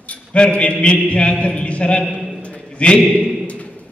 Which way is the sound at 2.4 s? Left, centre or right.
Left.